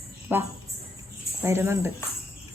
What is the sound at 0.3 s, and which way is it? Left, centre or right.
Speech, centre.